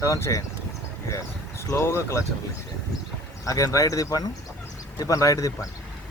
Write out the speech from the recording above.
Turn చేయండి. Yes, స్లోగా clutch release చేయండి. అగైన్ రైట్ తిప్పండి, తిప్పండి, రైట్ తిప్పండి.